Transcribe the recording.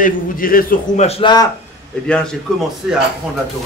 Vous vous direz ce Chumash-là, eh bien j'ai commencé à apprendre la Torah.